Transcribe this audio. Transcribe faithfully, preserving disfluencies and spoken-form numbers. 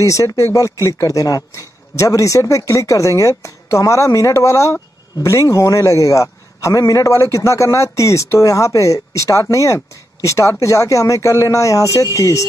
Reset पे एक बार click कर देना है। जब रीसेट पे क्लिक कर देंगे तो हमारा मिनट वाला ब्लिंक होने लगेगा। हमें मिनट वाले कितना करना है, तीस। तो यहाँ पे स्टार्ट नहीं है, स्टार्ट पे जाके हमें कर लेना है यहाँ से तीस।